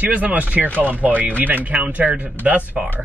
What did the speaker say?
She was the most cheerful employee we've encountered thus far.